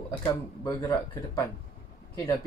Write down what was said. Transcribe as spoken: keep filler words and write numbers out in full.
Akan bergerak ke depan. Okey, dan.